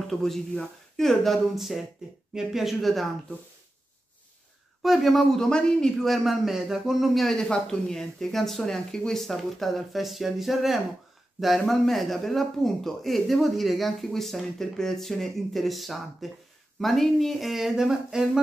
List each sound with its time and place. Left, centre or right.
0.1 s speech: centre
4.8 s speech: centre
6.0 s speech: centre